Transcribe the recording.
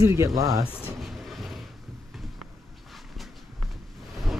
To get lost.